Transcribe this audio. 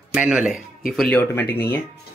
Manual है ये, fully automatic नहीं है।